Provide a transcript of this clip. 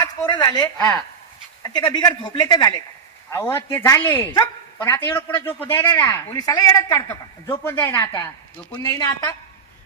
पाच पोरं झाले. हा. आणि ते का बिगर झोपले ते झाले का? अहो, ते झाले. चुप. पण आता एवढं पुढे झोपून द्यायला ना. पोलिसाला येडत काढतो का? झोपून द्याय ना आता. झोपून नाही ना आता.